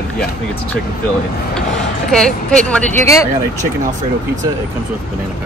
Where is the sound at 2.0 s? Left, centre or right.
Centre.